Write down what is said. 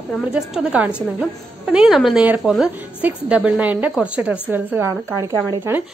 നമ്മൾ ജസ്റ്റ് ഒന്ന് കാണിച്ചെന്നെങ്കിലും. അപ്പം ഇനി നമ്മൾ നേരെ പോകുന്നത് 699-ന്റെ കുറച്ച് ഡ്രസ്സുകൾ കാണിക്കാൻ വേണ്ടിയിട്ടാണ്.